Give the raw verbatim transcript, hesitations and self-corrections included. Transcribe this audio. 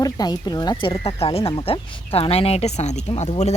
ടൈപ്പിലുള്ള ചെറുതക്കാളി നമുക്ക് കാണാനായിട്ട് സാധിക്കും. അതുപോലെ.